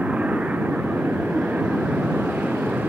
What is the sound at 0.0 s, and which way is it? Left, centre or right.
Vehicle, right.